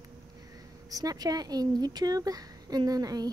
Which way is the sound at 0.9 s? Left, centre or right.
Centre.